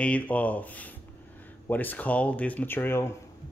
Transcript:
Made of what is called this material.